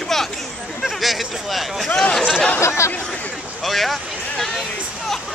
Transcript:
Yeah, hit the flag. Oh, yeah?